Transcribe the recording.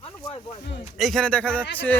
এইখানে দেখা যাচ্ছে।